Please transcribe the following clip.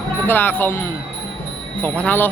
มกราคม